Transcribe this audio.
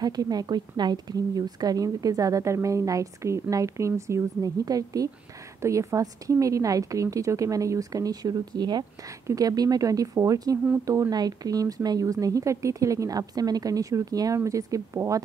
कि मैं कोई night cream use कर रही हूँ, क्योंकि ज़्यादातर मैं night creams use नहीं करती। तो ये फ़र्स्ट ही मेरी नाइट क्रीम थी जो कि मैंने यूज़ करनी शुरू की है, क्योंकि अभी मैं 24 की हूँ तो नाइट क्रीम्स मैं यूज़ नहीं करती थी, लेकिन अब से मैंने करनी शुरू की है और मुझे इसके बहुत।